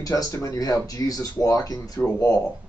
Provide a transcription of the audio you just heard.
Testament, you have Jesus walking through a wall.